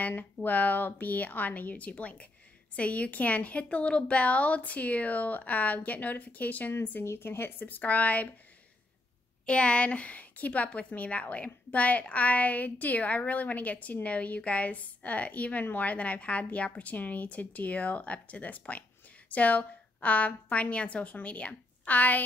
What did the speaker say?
Will be on the YouTube link. So you can hit the little bell to get notifications, and you can hit subscribe and keep up with me that way. But I really want to get to know you guys even more than I've had the opportunity to do up to this point. So find me on social media. I